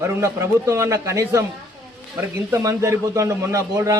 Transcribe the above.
మరి ఉన్న ప్రభుత్వం అన్న కనీసం మరి ఇంతమంది సరిపోతుండు. మొన్న బోల్రా.